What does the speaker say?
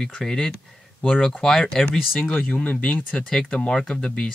Be created will require every single human being to take the mark of the beast.